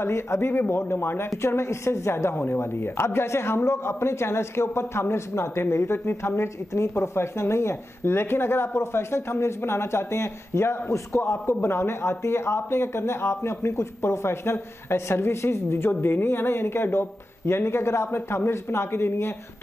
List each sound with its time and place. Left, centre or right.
0.0 s a woman's voice: left